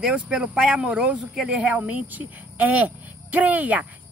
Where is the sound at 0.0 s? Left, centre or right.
Centre.